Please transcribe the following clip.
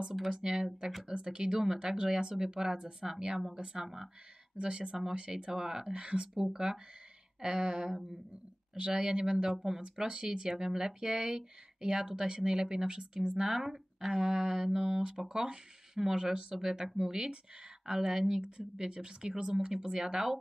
Osób właśnie tak, z takiej dumy, tak, że ja sobie poradzę sam, ja mogę sama, Zosia Samosia i cała spółka, że ja nie będę o pomoc prosić, ja wiem lepiej, ja tutaj się najlepiej na wszystkim znam, no spoko, możesz sobie tak mówić, ale nikt, wiecie, wszystkich rozumów nie pozjadał.